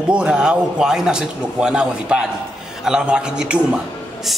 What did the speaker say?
Bora au kwa aina sisi tuliokuwa nao vipaji, alafu wakijituma.